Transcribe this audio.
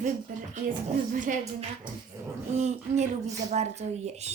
Jest wybredna i nie lubi za bardzo jeść.